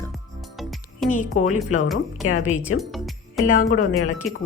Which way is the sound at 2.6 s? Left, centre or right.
Centre.